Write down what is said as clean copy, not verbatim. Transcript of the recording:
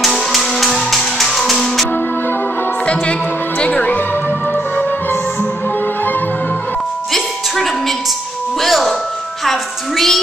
Cedric Diggory. This tournament will have 3